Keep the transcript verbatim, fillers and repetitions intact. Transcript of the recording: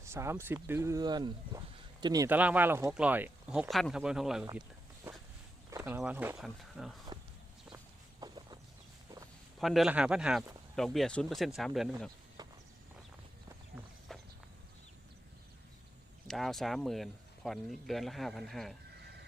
สามสิบเดือน จุดนี้ตารางว่าเราหกร้อยหกพันครับเป็นหกร้อยกว่าผิด ตารางว่าหกพัน ผ่อนเดือนละห้าพันหาดอกเบี้ยศูนย์เปอร์เซ็นต์สามเดือนนะพี่น้อง ดาวสามหมื่นผ่อนเดือนละห้าพันห้า